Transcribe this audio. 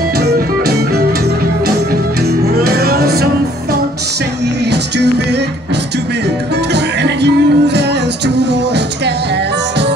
Well, some folks say it's too big, and it uses too much gas.